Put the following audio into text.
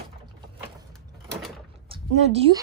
Now, do you